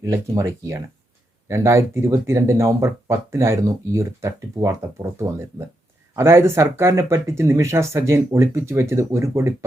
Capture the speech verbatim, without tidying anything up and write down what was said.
ഇളക്കിമറിക്കുകയാണ്. രണ്ടായിരത്തി ഇരുപത്തിരണ്ട് നവംബർ പത്തിനായിരുന്നു ഈ ഒരു തട്ടിപ്പ് വാർത്ത പുറത്തു വന്നിരുന്നത്. അതായത്, സർക്കാരിനെ പറ്റിച്ച് നിമിഷ സജയൻ ഒളിപ്പിച്ചു വെച്ചത് ഒരു കോടി.